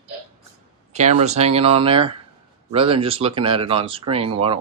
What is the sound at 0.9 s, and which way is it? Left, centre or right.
Speech, centre.